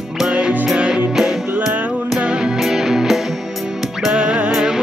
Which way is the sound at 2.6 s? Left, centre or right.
Centre.